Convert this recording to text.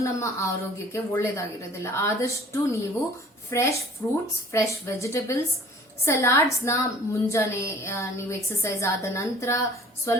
ನಮ್ಮ ಆರೋಗ್ಯಕ್ಕೆ ಒಳ್ಳೇದಾಗಿರೋದಿಲ್ಲ. ಆದಷ್ಟು ನೀವು fresh fruits, fresh vegetables, salads ನ ಮುಂಜಾನೆ ನೀವು ಎಕ್ಸರ್ಸೈಸ್ ಆದ ನಂತರ ಸ್ವಲ್ಪ.